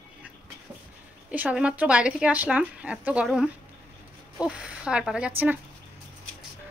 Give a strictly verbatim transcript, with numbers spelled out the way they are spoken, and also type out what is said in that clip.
এই সবেমাত্র বাইরে থেকে আসলাম, এত গরম, উফ আর পারা যাচ্ছে না।